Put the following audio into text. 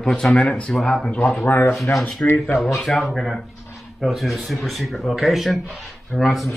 Put some in it and see what happens. We'll have to run it up and down the street. If that works out, we're gonna go to the super secret location and run some.